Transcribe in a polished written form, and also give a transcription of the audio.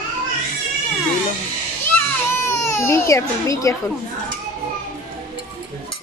Be careful, be careful.